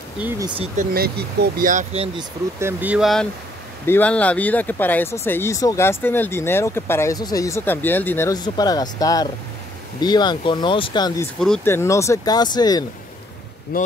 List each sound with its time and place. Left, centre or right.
0.2 s speech: centre
0.9 s speech: right
2.1 s speech: centre
11.3 s speech: centre
13.7 s speech: left